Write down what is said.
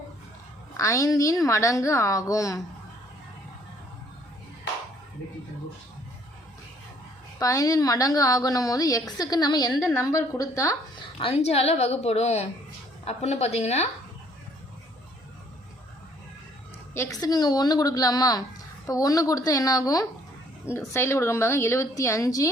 ஐந்தின் மடங்கு ஆகும். இப்போ ஐந்தின் மடங்கு ஆகணும் போது எக்ஸுக்கு நம்ம எந்த நம்பர் கொடுத்தா அஞ்சால் வகுப்படும் அப்படின்னு பார்த்தீங்கன்னா, எக்ஸுக்கு இங்கே ஒன்று கொடுக்கலாமா? இப்போ ஒன்று கொடுத்தா என்னாகும்? இங்கே சைடில் கொடுக்குறோம் பாருங்க, 75.